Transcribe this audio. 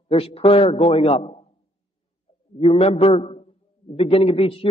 There's prayer going up. You remember the beginning of each year.